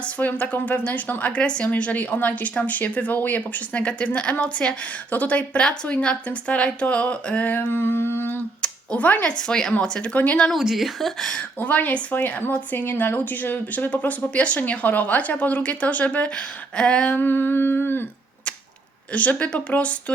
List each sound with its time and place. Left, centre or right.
0.0 s a woman's voice: left
8.6 s a sound: centre
9.4 s a woman's voice: centre
10.6 s speech: centre
11.3 s a woman's voice: left
17.2 s humming: left
19.1 s a woman's voice: left